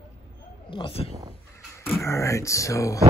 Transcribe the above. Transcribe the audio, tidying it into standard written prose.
Nothing. All right, so